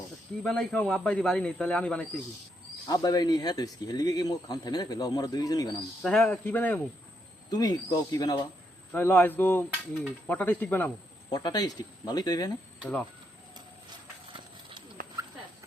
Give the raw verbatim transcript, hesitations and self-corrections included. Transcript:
কি বানাই খাও? আব্বাই দি বাড়ি নেই, তাহলে আমি বানাইতে কি? আব্বাই ভাই নি হ্যাঁ তো কি হেলিগে কি মোর খান থামে থাকবে? ল, মোরা দুইজনই বানাম। তা হ্যাঁ, কি বানাই মু? তুমি কও কি বানাবা? তাহলে ল, আজগো পটাটো স্টিক বানাবো। পটাটা স্টিক ভালোই তো হইবে না? ল।